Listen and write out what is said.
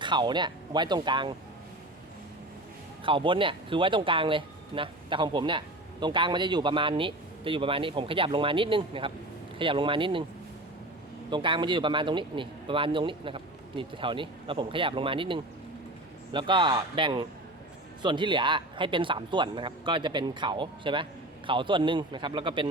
เขาเนี่ยไว้ตรงกลาง เขาบนเนี่ยคือไว้ตรงกลางเลยนะแต่ของผมเนี่ยตรงกลางมันจะอยู่ประมาณนี้ จะอยู่ประมาณนี้ผมขยับลงมานิดนึงนะครับ ขยับลงมานิดนึง ตรงกลางมันจะอยู่ประมาณตรงนี้นี่ประมาณตรงนี้นะครับนี่แถวนี้แล้วผมขยับลงมานิดนึง แล้วก็แบ่ง ส่วนที่เหลือให้เป็น3ส่วนนะครับ ก็จะเป็นเขาใช่ไหมเขาส่วนหนึ่งนะครับ แล้วก็เป็น